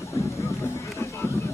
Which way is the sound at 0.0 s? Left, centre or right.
Left.